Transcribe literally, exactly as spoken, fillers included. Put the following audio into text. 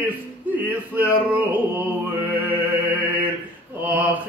Yisrael.